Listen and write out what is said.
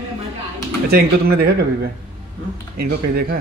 अच्छा, इनको तुमने देखा कभी भी? इनको कहीं देखा है?